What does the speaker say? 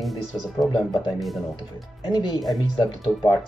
This was a problem, but I made a note of it. Anyway, I mixed up the top part.